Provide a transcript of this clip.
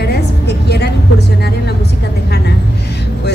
Que quieran incursionar en la música tejana? Pues.